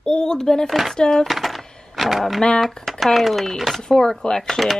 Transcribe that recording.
Old Benefit stuff, MAC, Kylie, Sephora Collection.